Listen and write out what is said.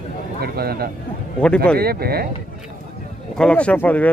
1.10 అంట. 1.10, 1,10,000.